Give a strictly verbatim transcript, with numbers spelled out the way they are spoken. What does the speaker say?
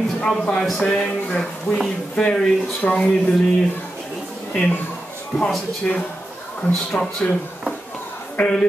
Up by saying that we very strongly believe in positive, constructive, early.